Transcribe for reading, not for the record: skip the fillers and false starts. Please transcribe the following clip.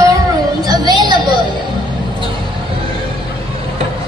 Rooms available.